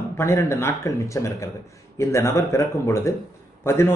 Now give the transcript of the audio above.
12 நாட்கள் மிச்சம் இருக்கிறது. இந்த நபர் பிறக்கும் பொழுது 11.